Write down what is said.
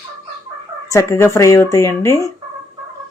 చక్కగా ఫ్రై అవుతాయండి.